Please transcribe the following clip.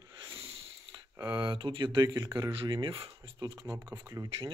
Тут є декілька режимів. Ось тут кнопка включення.